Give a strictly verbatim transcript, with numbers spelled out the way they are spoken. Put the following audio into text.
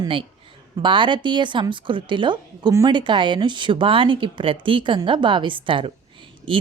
ఉన్నాయి. భారతీయ సంస్కృతిలో గుమ్మడికాయను శుభానికి ప్రతీకంగా భావిస్తారు.